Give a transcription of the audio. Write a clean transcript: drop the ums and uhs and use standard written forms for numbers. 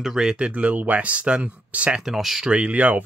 Underrated little western set in Australia.